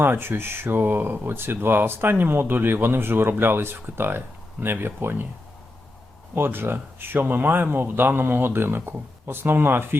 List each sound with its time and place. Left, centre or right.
0.0 s speech: right
6.3 s speech: right